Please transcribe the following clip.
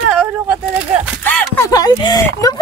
Ulo ka talaga. No.